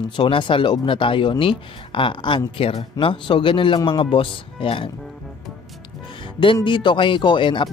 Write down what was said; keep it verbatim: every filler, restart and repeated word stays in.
So nasa loob na tayo ni uh, Anker, no? So ganun lang mga boss. Ayan. Then dito kay Coen,